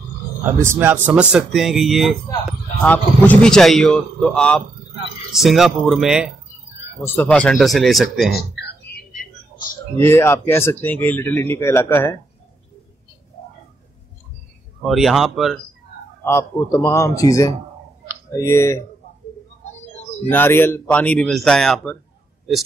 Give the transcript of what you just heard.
अब इसमें आप समझ सकते हैं कि ये आपको कुछ भी चाहिए हो तो आप सिंगापुर में मुस्तफ़ा सेंटर से ले सकते हैं। ये आप कह सकते हैं कि लिटिल इंडिया का इलाका है और यहाँ पर आपको तमाम चीज़ें, ये नारियल पानी भी मिलता है यहाँ पर। इस।